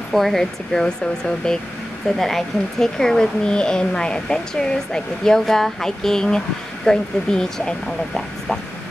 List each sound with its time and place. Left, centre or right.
0.1 s speech: centre
2.0 s speech: centre